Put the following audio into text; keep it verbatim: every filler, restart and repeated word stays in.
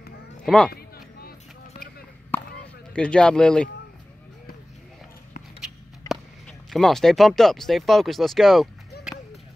Come on. Good job, Lily. Come on, stay pumped up. Stay focused. Let's go.